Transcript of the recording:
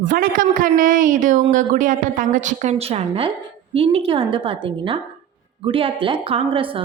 வணக்கம் கண்ணு, இது உங்கள் குடியாத்தம் தங்கச்சிக்கன் சேனல். இன்றைக்கி வந்து பார்த்தீங்கன்னா குடியாத்தில் காங்கிரஸ்.